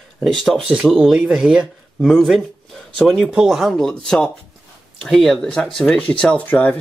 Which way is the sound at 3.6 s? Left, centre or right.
Centre.